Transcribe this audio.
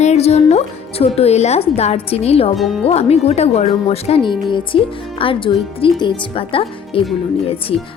এর জন্য ছোটো এলাচ, দারচিনি, লবঙ্গ, আমি গোটা গরম মশলা নিয়ে নিয়েছি, আর জয়িত্রী, তেজপাতা এগুলো নিয়েছি।